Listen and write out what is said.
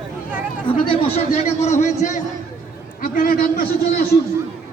আপনাদের বসার জায়গা করা হয়েছে, আপনারা ডান পাশে চলে আসুন।